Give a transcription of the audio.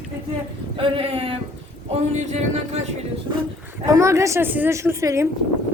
Bisikleti öyle, onun üzerinden kaç veriyorsunuz? Ama arkadaşlar, size şunu söyleyeyim.